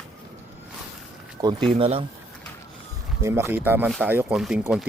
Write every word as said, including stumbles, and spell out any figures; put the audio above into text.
Konti na lang. May makita man tayo, konting-konti.